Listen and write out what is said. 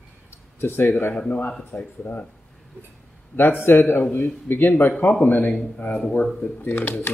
to say that I have no appetite for that. That said, I will begin by complimenting the work that David has